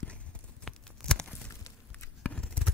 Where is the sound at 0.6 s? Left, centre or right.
Centre.